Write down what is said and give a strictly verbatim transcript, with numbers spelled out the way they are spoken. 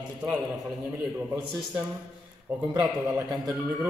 Titolare della Falegnameria Global System, ho comprato dalla Cantarini Group.